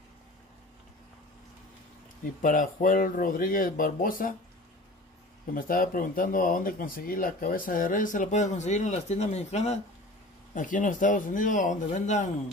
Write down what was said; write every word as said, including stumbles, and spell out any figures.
Y para Joel Rodríguez Barbosa, que me estaba preguntando a dónde conseguir la cabeza de res, se la puede conseguir en las tiendas mexicanas aquí en los Estados Unidos, a donde vendan.